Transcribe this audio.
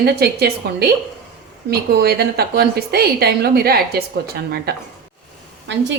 Check చేసుకోండి. మీకు ఏదైనా తక్కువ అనిపిస్తే ఈ టైంలో మీరు యాడ్ చేసుకోవచ్చు అనమాట. మంచి.